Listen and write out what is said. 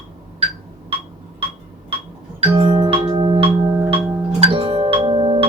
(no speech)